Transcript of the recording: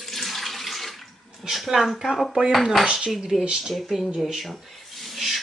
Szklanka o pojemności 250.